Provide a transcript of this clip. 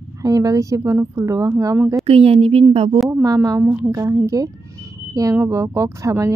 Haini bagwi se bono phul rwo hwnkhe omo hwnkhe kwinyani bini babu mama omo hwnkha hinkhe yango bo kok samani.